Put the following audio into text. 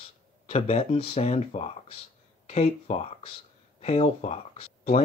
Tibetan sand fox, Cape fox, pale fox.